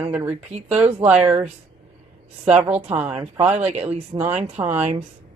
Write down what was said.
I'm going to repeat those layers several times, probably like at least 9 times.